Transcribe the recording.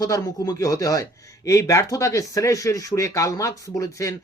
মুখোমুখি হতে হয়। এই ব্যর্থতাকে শ্লেষের সুরে কার্ল মার্কস বলেছেন।